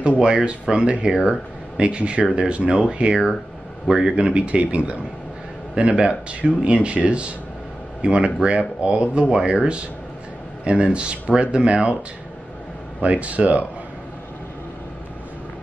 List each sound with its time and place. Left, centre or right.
0.2 s speech: centre
1.1 s speech: centre
1.8 s speech: right
13.0 s speech: right